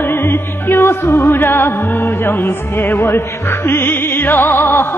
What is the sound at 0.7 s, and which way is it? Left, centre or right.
Music, left.